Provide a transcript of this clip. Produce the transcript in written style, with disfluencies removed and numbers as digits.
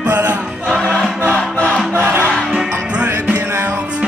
But I'm breaking out.